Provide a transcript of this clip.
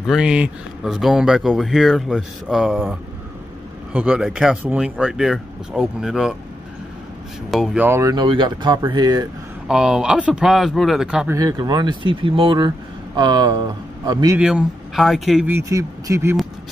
Green. Let's go on back over here. Let's hook up that Castlelink right there. Let's open it up. So y'all already know we got the Copperhead. I'm surprised, bro, that the Copperhead can run this TP motor, a medium high KV TP.